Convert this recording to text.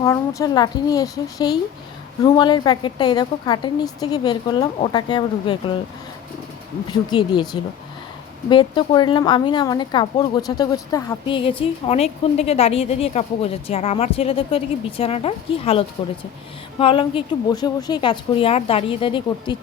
ঘর মোছার লাঠি নিয়ে এসে সেই রুমালের প্যাকেটটা এই দেখো খাটের নিচ থেকে বের করলাম, ওটাকে আবার ঢুকিয়ে দিয়েছিল। বের তো করে নিলাম। আমি না মানে কাপড় গোছাতে গোছাতে হাঁপিয়ে গেছি, অনেকক্ষণ থেকে দাঁড়িয়ে দাঁড়িয়ে কাপড় গোছাচ্ছি। আর আমার ছেলে দেখো এদিকে বিছানাটা কি হালত করেছে। ভাবলাম কি একটু বসে বসেই কাজ করি, আর দাঁড়িয়ে দাঁড়িয়ে করতে।